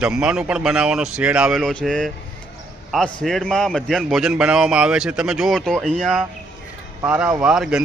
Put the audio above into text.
જમવાનું પણ બનાવવાનો શેડ આવેલો છે. આ શેડમાં મધ્યાહન ભોજન બનાવવામાં આવે છે. તમે જુઓ તો અહીંયા પારાવાર ગંદકી.